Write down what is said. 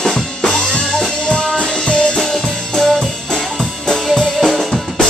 I want living for the